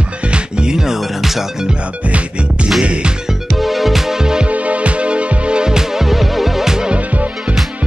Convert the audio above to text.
You know what I'm talking about, baby. Dig.